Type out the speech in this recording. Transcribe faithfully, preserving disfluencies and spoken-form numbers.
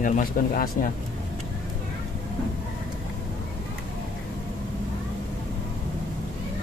Tinggal masukkan ke asnya.